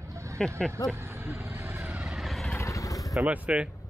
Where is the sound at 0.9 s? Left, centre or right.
Right.